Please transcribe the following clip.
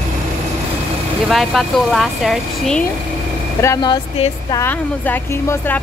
Ele vai patolar certinho para nós testarmos aqui e mostrar.